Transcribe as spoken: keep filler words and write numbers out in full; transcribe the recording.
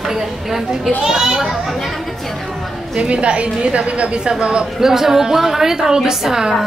Nanti Dia minta ini tapi nggak bisa bawa. Nggak bisa bawa pulang karena ini terlalu besar.